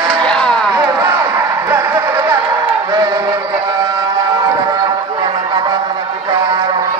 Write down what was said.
Ya.